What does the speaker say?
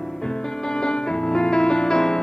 (no speech)